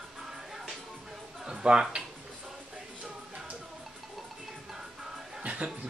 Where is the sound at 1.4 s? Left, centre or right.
Centre.